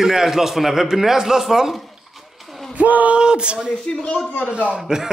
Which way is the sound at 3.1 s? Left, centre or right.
Right.